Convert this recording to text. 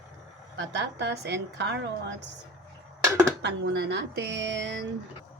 Patatas and carrots. Takpan muna natin.